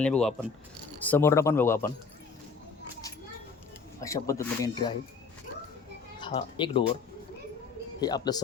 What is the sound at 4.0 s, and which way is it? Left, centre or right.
Speech, centre.